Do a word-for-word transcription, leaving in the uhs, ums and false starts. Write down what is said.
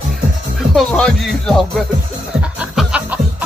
Come on, you Albert.